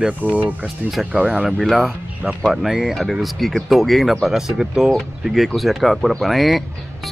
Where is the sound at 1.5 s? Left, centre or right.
Centre.